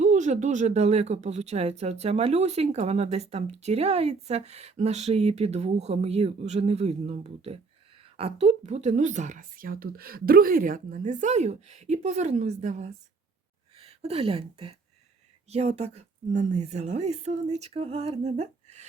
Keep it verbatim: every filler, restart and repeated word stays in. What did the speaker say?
Дуже-дуже далеко виходить оця малюсінька, вона десь там тіряється на шиї під вухом, її вже не видно буде. А тут буде, ну зараз я тут другий ряд нанизаю і повернусь до вас. От гляньте, я отак нанизала. Ой, сонечко гарне, да?